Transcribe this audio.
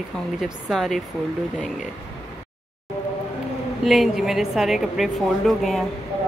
दिखाऊंगी जब सारे फोल्ड हो जाएंगे। लें जी, मेरे सारे कपड़े फोल्ड हो गए हैं।